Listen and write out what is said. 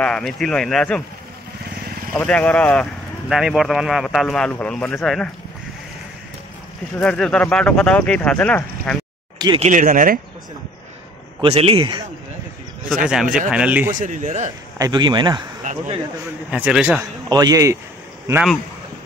हामी चिलमा हिँडिरहेको छौँ। अब त्यहाँ गएर दामी वर्तमानमा अब तालुमा आलु फलाउनु पर्ने छ होइन। त्यस पछाडि चाहिँ तर बाटो कता हो केही थाहा छैन। हामी के लिएर जाने अरे? कोसेली। सो चाहिँ हामी चाहिँ फाइनल्ली आइपुग्यौँ होइन। यहाँ चाहिँ रहेछ। अब यही नाम।